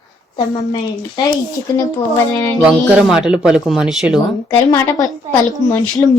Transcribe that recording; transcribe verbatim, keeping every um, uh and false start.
తమ వెంట ఈడ్చుకుని పోవలెనని. వంకర మాటలు పలుకు మనుషులు. వంకర మాట ప- పలుకు మనుషులు.